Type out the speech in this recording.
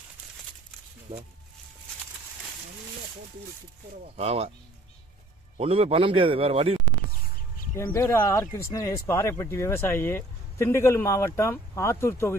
ஆமாம், ஒன்றுமே பண்ண முடியாது, வேறு வழி. என் பேர் ஆர் கிருஷ்ணன், எஸ் பாறைப்பட்டி விவசாயி, திண்டுக்கல் மாவட்டம் ஆத்தூர் தொகுதி.